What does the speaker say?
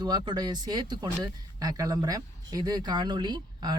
துவாக்குடைய சேர்த்து கொண்டு நான் கிளம்புறேன். இது காணொளி.